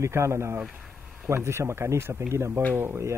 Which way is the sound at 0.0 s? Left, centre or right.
Right.